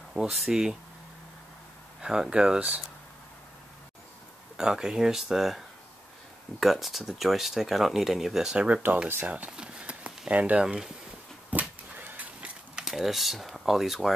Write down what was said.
We'll see how it goes. Okay, here's the guts to the joystick. I don't need any of this. I ripped all this out. And yeah, there's all these wires.